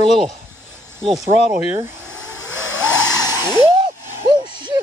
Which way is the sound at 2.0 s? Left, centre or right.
Left.